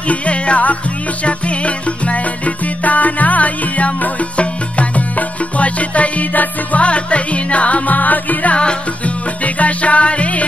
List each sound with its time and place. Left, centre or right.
0.1 s music: left
6.8 s music: left
8.5 s music: left
9.4 s music: left